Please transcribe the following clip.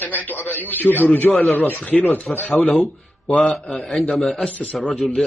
سمعت أبا يوسف. شوفوا الرجوع إلى الراسخين والالتفاف حوله. وعندما أسس الرجل.